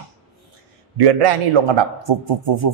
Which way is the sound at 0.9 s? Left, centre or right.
Right.